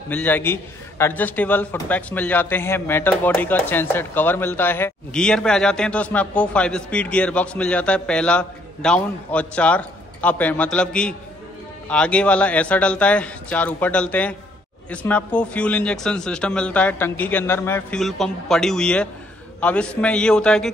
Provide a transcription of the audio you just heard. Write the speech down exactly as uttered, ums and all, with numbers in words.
मिल जाएगी। एडजस्टेबल फुटपैक्स मिल जाते हैं, मेटल बॉडी का chain set cover मिलता है। गियर पे आ जाते हैं तो उसमें आपको five speed gear box मिल जाता है, पहला डाउन और चार अप है, मतलब कि आगे वाला ऐसा डलता है, चार ऊपर डलते हैं। इसमें आपको fuel injection system मिलता है, टंकी के अंदर में फ्यूल पंप पड़ी हुई है। अब इसमें ये होता है कि।